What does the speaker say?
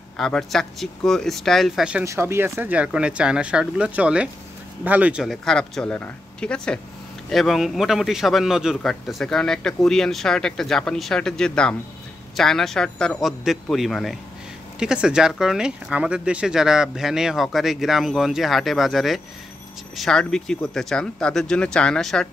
আবার চাকচিক্য style fashion সবই আছে, যার কারণে চায়না শার্টগুলো চলে, ভালোই চলে, খারাপ চলে না, ঠিক আছে। এবং মোটামুটি সবার নজর কাটতেছে, কারণ একটা কোরিয়ান শার্ট, একটা জাপানি শার্টের যে দাম, চায়না শার্ট তার অর্ধেক পরিমাণে, ঠিক আছে। যার কারণে আমাদের দেশে যারা ভ্যানে, হকারে, গ্রামগঞ্জে, হাটে বাজারে শার্ট বিক্রি করতে চান, তাদের জন্য চায়না শার্ট।